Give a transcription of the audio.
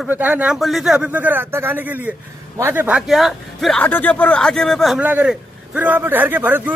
कहा नामपल्ली से हबीबनगर तक आने के लिए, वहाँ से भाग के आया, फिर ऑटो के ऊपर आके मेरे पर हमला करे, फिर वहाँ पर ठहर के भरत।